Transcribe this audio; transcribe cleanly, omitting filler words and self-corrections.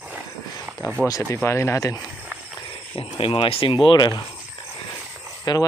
Tapos ito yung palay natin. Yan, may mga stem borer. Pero